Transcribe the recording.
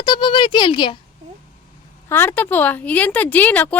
ತಪ್ಪ ಬರೀತಿ ಅಲ್ಗೆ ಆಡ್ತಪ್ಪವ. ಇದೆಂತ ಜೀನ?